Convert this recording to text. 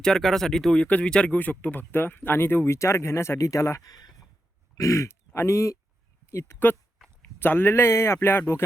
विचार करासाठी तो एकच विचार घेऊ शकतो फक्त आणि तो विचार घेण्यासाठी त्याला आणि इतकं चाललेलं आहे आपल्या डोक्या.